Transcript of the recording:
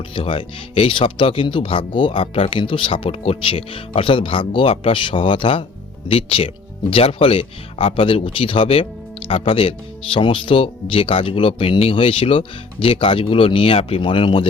করতে হয়। এই সপ্তাহ কিন্তু ভাগ্য আপনার কিন্তু সাপোর্ট করছে, অর্থাৎ ভাগ্য আপনার সহায়তা দিচ্ছে, যার ফলে আপনাদের উচিত হবে আপনাদের সমস্ত যে কাজগুলো পেন্ডিং হয়েছিল, যে কাজগুলো নিয়ে আপনি মনের মধ্যে।